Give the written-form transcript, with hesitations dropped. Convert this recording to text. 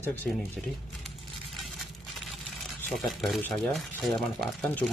Ke sini. Jadi soket baru saya manfaatkan.